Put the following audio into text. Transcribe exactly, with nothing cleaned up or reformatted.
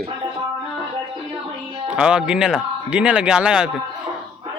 ఆ గిన్నెల గిన్నెల అలా కాదు.